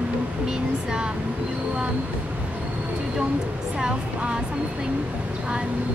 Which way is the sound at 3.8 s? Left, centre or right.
Right.